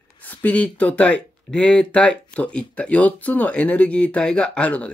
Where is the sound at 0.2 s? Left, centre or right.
Left.